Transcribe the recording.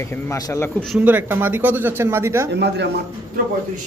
দেখেন মাশাআল্লাহ, খুব সুন্দর একটা মাদি। কত যাচ্ছেন মাদিটা? এই মাদিরা মাত্র 3500।